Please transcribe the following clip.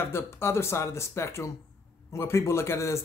The other side of the spectrum where people look at it as